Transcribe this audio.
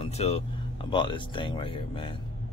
Until I bought this thing right here, man.